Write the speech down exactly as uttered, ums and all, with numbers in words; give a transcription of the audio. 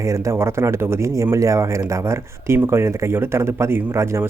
இருந்த ஒரத்தநாடு தொகுதியின் எம்எல்ஏவாக இருந்த அவர் திமுக இணைந்த கையோடு தனது பதவியும் ராஜினாமா.